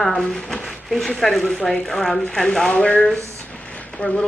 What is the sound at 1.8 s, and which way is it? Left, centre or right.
Speech, centre.